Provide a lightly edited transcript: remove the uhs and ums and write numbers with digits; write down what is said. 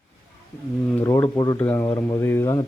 Road போட்டுட்ருக்காங்க வரும்போது. இதுதாங்க.